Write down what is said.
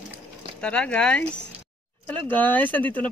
Tara guys! Hello guys, nandito na.